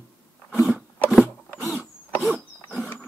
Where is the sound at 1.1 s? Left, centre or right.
Centre.